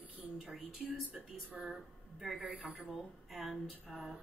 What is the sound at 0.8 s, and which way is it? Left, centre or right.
Speech, centre.